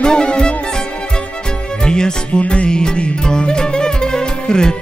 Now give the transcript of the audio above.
Mie spune inima, cred.